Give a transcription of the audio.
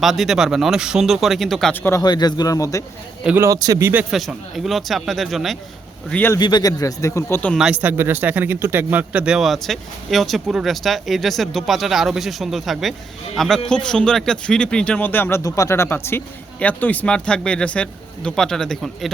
বাদ দিতে পারবেন না। অনেক সুন্দর করে কিন্তু কাজ করা হয় এই ড্রেসগুলোর মধ্যে। এগুলো হচ্ছে বিবেক ফ্যাশন, এগুলো হচ্ছে আপনাদের জন্য রিয়েল বিবেকের ড্রেস। দেখুন কত নাইস থাকবে ড্রেসটা। এখানে কিন্তু ট্যাগমার্কটা দেওয়া আছে। এ হচ্ছে পুরো ড্রেসটা। এই ড্রেসের দোপাট্টাটা আরও বেশি সুন্দর থাকবে। আমরা খুব সুন্দর একটা 3D প্রিন্টের মধ্যে আমরা দোপাট্টাটা পাচ্ছি। এত স্মার্ট থাকবে এই ড্রেসের দোপাট্টাটা। দেখুন এটা।